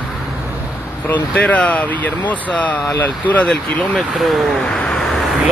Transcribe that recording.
Frontera Villahermosa, a la altura del kilómetro.